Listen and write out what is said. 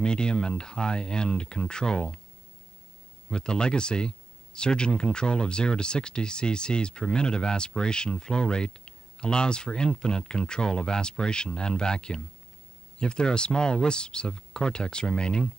Medium and high-end control. With the Legacy, surgeon control of 0 to 60 cc's per minute of aspiration flow rate allows for infinite control of aspiration and vacuum. If there are small wisps of cortex remaining,